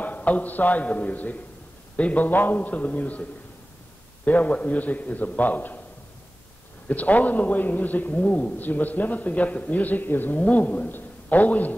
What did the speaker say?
Outside the music, they belong to the music. They are what music is about. It's all in the way music moves. You must never forget that music is movement, always.